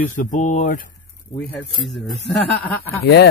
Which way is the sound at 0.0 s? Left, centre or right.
Left.